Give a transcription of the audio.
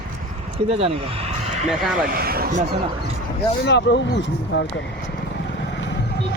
किधर जाने का? મહેસાણા બાજુ. મહેસાણા. યાર, આપણે શું પૂછ્યું? હા, ચલો.